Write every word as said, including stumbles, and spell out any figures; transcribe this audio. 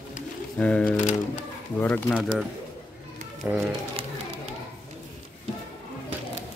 Gorakhnathar.